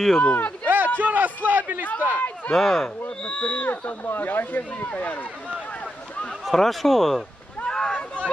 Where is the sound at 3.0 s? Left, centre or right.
Left.